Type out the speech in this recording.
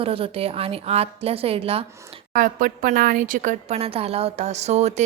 करत होते आणि आतल्या साईडला काळपटपणा आणि चिकटपणा झाला होता. सो ते.